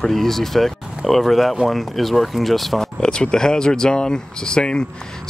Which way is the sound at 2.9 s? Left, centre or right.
Left.